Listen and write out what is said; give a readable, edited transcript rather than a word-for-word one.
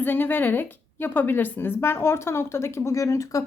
Düzeni vererek yapabilirsiniz. Ben orta noktadaki bu görüntü